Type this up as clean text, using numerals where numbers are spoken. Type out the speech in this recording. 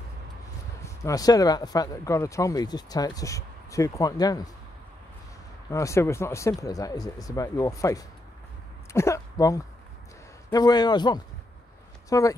And I said about the fact that God had told me just tell it to quiet down. And I said, well, it's not as simple as that, is it? It's about your faith. Wrong. Never realised I was wrong. It's not about